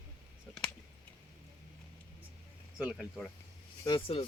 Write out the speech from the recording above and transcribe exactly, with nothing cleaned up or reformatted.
चल. चल खाली थोडा, चल चल.